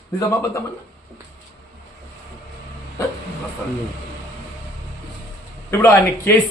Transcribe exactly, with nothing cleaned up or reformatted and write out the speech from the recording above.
నిజమా అబద్ధమన్నా? ఇప్పుడు ఆయన కేసీ.